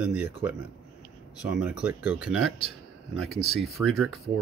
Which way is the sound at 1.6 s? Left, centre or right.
Centre.